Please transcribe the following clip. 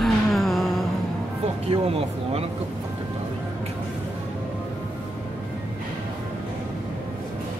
Fuck you, I'm offline. I've got fucking.